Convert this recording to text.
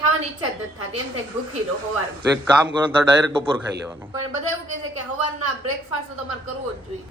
ખાવાની ઈચ્છા જ નથી થતી, એમ થાય કે ભૂખી રહો સવારમાં. તો એક કામ કરો, તારે ડાયરેક્ટ બપોર ખાઈ લેવાનું. પણ બધા એવું કહે છે કે સવારના બ્રેકફાસ્ટ તો તમારે કરવો જ જોઈએ.